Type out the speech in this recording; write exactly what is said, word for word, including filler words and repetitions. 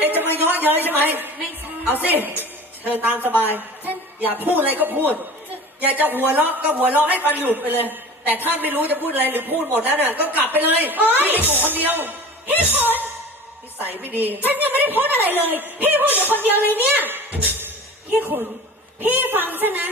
เอ็งจะมาเยาะเย้ยใช่ไหม ไม่ใช่ เอาสิ เชิญตามสบาย ฉัน อยากพูดอะไรก็พูด อยากจะหัวเราะก็หัวเราะให้ฟันหลุดไปเลย แต่ถ้าไม่รู้จะพูดอะไรหรือพูดหมดแล้วน่ะ ก็กลับไปเลย โอ๊ย พี่อยู่คนเดียว พี่ขุน นิสัยไม่ดี ฉันยังไม่ได้พูดอะไรเลย พี่พูดอยู่คนเดียวเลยเนี่ย พี่ขุน พี่ฟังฉันนะ